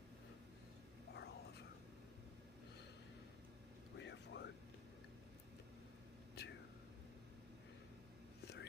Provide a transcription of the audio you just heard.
Are all of them. We have 1, 2, 3.